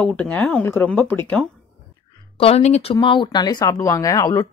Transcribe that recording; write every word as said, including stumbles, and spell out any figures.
ஊட்டுங்க, அவங்களுக்கு ரொம்ப பிடிக்கும். குழந்தைங்க சும்மா ஊட்டினாலே சாப்பிடுவாங்க, அவ்வளோ.